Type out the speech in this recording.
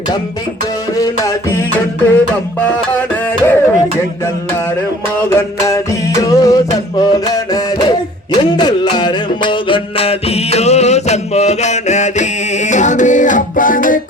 தம்பிக்கொரு நதி உண்டு பம்பா நதி. எங்கள் ஆறுமுகன் நதியோ சண்முக நதி. எங்கள் ஆறுமுகன் நதியோ சண்முக நதி. சாமி அப்பனுக்கு.